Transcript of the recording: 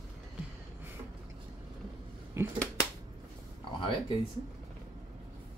Vamos a ver qué dice.